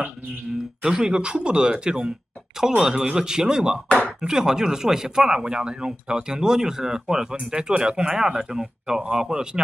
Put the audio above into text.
得出一个初步的这种操作的时候一个结论吧。你最好就是做一些发达国家的这种股票，顶多就是或者说你再做点东南亚的这种股票啊，或者新加。